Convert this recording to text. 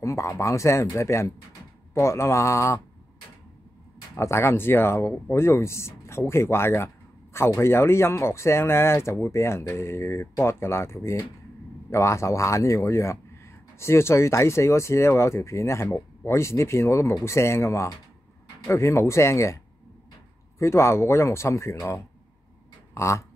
咁嘭嘭聲，唔使俾人 block 啊嘛。啊，大家唔知啊，我呢度好奇怪㗎，求其有啲音樂聲咧，就會俾人哋 block 㗎啦條片，又話受限呢樣嗰樣。試過最抵死嗰次咧，我有條片咧係冇，我以前啲片我都冇聲㗎嘛，嗰條片冇聲嘅，佢都話我個音樂侵權咯，啊！